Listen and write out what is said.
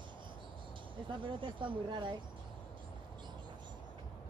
Esta pelota está muy rara, ¿eh?